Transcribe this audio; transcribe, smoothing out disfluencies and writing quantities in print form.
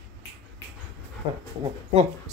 Come on, come on.